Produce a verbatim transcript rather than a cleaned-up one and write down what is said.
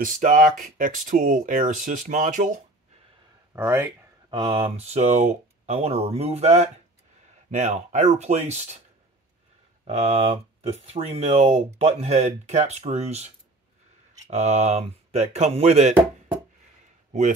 The stock Xtool Air Assist module. All right, um, so I want to remove that. Now, I replaced uh, the three mil button head cap screws um, that come with it with